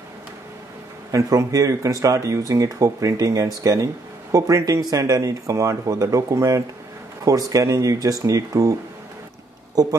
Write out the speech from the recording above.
And from here you can start using it for printing and scanning. For printing, send any command for the document. For scanning, you just need to open